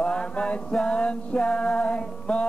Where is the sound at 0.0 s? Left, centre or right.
Left.